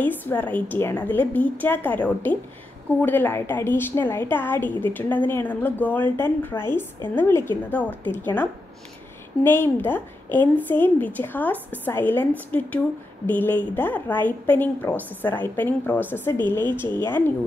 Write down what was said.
Rice വെറൈറ്റിയാണ്. അതിൽ beta carotene കൂടുതലായിട്ട് അഡീഷണലായിട്ട് ആഡ് ചെയ്തിട്ടുണ്ട്. അതിനെയാണ് നമ്മൾ ഗോൾഡൻ റൈസ് എന്ന് വിളിക്കുന്നത്. ഓർത്തിരിക്കണം. Name the enzyme which has silenced to delay the ripening process. Ripening process delay ചെയ്യാൻ.